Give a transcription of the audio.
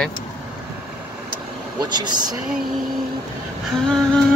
What you say?